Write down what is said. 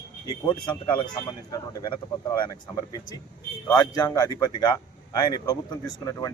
ఈ కోటి సంతకాలకు సంబంధించినటువంటి వినతి పత్రాలు ఆయనకు సమర్పించి రాజ్యాంగ అధిపతిగా ఆయన ప్రభుత్వం తీసుకున్నటువంటి.